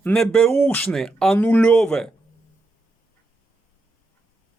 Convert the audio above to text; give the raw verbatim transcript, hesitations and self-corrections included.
Не беушне, а нульове.